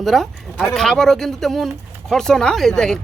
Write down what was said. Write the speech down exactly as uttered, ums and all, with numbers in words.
বন্ধুরা, আর খাবারও কিন্তু তেমন খরচ না। এই দেখেন।